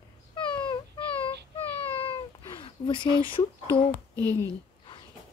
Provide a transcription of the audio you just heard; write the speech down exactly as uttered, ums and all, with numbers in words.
Você chutou ele.